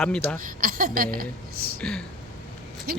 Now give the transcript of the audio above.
합니다. 네.